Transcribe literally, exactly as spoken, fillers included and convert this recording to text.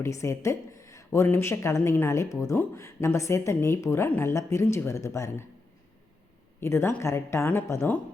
பொடி சேர்த்து ஒரு நிமிஷம் கலந்திங்கனாலே போதும். நம்ம சேர்த்த நெய் பூரா நல்லா பிரிஞ்சு வருது பாருங்கள். இதுதான் கரெக்டான பதம்.